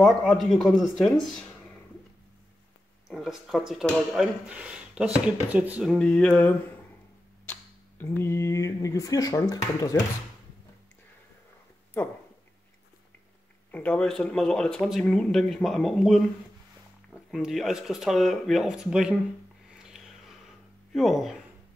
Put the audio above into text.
Quarkartige Konsistenz. Den Rest kratze ich da gleich ein. Das gibt es jetzt in die Gefrierschrank, kommt das jetzt. Ja. Und dabei ist dann immer so alle 20 Minuten, denke ich mal, einmal umrühren, um die Eiskristalle wieder aufzubrechen. Ja.